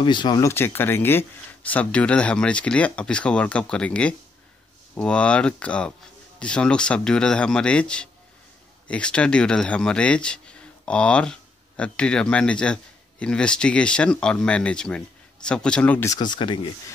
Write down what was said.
अब इसमें हम लोग चेक करेंगे सबड्यूरल हेमरेज के लिए। अब इसका वर्कअप करेंगे, वर्कअप जिसमें हम लोग सबड्यूरल हेमरेज, एक्स्ट्राड्यूरल हेमरेज और मैनेज इन्वेस्टिगेशन और मैनेजमेंट सब कुछ हम लोग डिस्कस करेंगे।